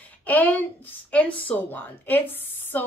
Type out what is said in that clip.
And so on. It's so